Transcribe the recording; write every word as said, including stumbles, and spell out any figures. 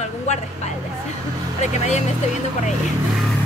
Algún guardaespaldas, para que nadie me esté viendo por ahí.